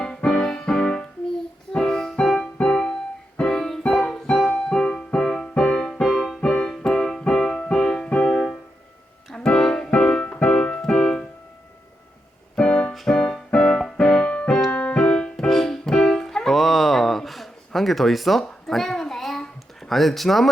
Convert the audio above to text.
미, 솔, 미, 솔. 와, 한 개 더 있어? 그 다음에 나야. 아니, 진아 한.